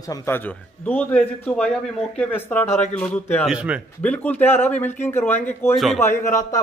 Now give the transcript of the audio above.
क्षमता जो है दूध है जीतू भाई अभी मौके पे 17-18 किलो दूध तैयार है इसमें, बिल्कुल तैयार है। अभी मिल्किंग करवाएंगे, कोई भी भाई अगर आता।